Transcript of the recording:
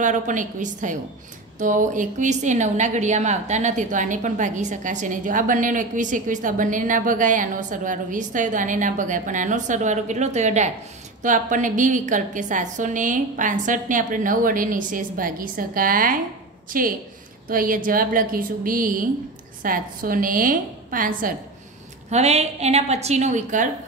પણ 21 થયો. તો 21 એ 9ના ઘડિયામાં આવતા નથી, તો આને પણ ભાગી શકાશે નહીં. જો આ બંનેનો 21 21, તો આ બંને ના ભગાય. આનો સરવાળો 20 થયો, તો આને ના ભગાય, પણ આનો સરવાળો કેટલો થયો? 18. તો આપણને બી વિકલ્પ કે 765ને આપણે 9 વડે નિશેષ ભાગી શકાય છે. તો અહીંયા જવાબ લખીશું બી, 765. હવે એના પછીનો વિકલ્પ.